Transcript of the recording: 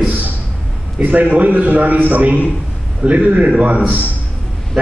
It's like knowing the tsunami is coming a little in advance.